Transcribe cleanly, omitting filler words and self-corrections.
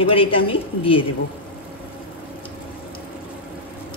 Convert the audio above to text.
এবার এটা আমি দিয়ে দেব।